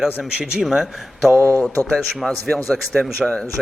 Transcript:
Razem siedzimy, to też ma związek z tym, że